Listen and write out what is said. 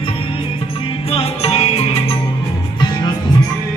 পাখি।